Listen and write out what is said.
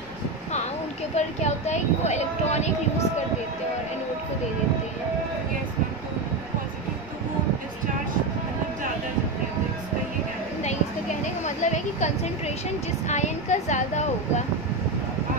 हाँ, उनके ऊपर क्या होता है कि वो इलेक्ट्रॉन एक लूज कर देते हैं और एनोड को दे देते हैं। यस मैम, तो पॉजिटिव तो वो डिस्चार्ज मतलब ज़्यादा जाता है, तो इसका ये कहना है? नहीं, इसका कहने का मतलब है कि कंसंट्रेशन जिस आयन का ज़्यादा होगा।